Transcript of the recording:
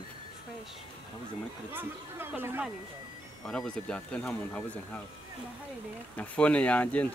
Fresh. Warabuze muri karitsiye. Ariko ntumari. Warabuze byateye, nta muntu wabuze nkawe. Ndahari rero. Na phone yanjye.